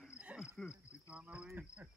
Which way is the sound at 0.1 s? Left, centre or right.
Right.